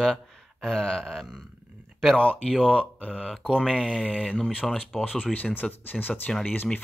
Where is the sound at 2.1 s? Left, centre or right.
Left.